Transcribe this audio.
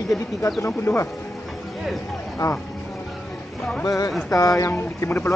Jadi 360 lah. Ah. Apa Insta yang kamera depan.